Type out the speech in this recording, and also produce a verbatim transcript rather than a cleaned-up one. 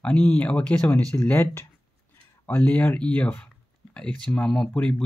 अनि अब के छ भनेपछि late a layer EF, एकछिनमा म पुरै।